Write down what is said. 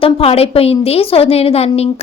పాడైపోయింది. సో నేను దాన్ని ఇంకా